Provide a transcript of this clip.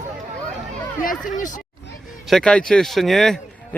Ja jestem nie Czekajcie, jeszcze nie.